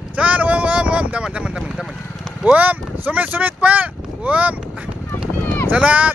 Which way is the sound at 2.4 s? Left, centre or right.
Centre.